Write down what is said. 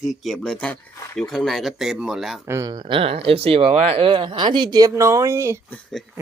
ที่เก็บเลยถ้าอยู่ข้างในก็เต็มหมดแล้ว เออนะ FC บอกว่า เออ หาที่เก็บหน้อย